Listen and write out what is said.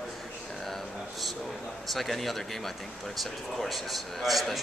So it's like any other game, I think, but except of course it's special.